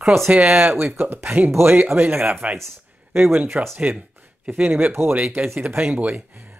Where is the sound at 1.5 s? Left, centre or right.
Right.